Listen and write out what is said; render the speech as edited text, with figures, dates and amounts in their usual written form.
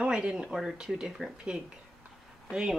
No, I didn't order two different pig. But anyway.